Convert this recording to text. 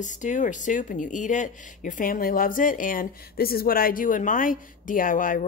Stew or soup and you eat it. Your family loves it. And this is what I do in my DIY.